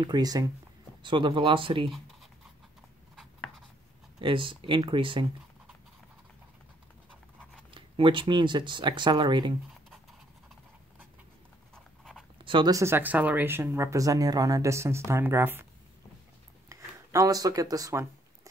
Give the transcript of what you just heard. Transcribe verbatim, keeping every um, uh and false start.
Increasing. So the velocity is increasing, which means it's accelerating. So this is acceleration represented on a distance time graph. Now let's look at this one.